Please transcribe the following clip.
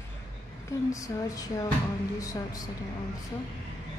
You can search here on the search setting also.